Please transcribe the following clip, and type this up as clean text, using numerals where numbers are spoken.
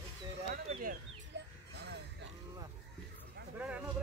കാണാൻ പറ്റിയായിരുന്നു.